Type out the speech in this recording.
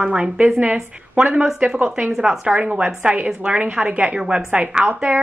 Online business. One of the most difficult things about starting a website is learning how to get your website out there.